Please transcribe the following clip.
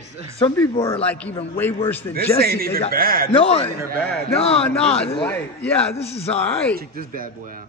Some people are like even way worse than Jesse. This ain't even bad. No, This ain't even bad. No, no. This is light. Yeah, this is all right. Check this bad boy out.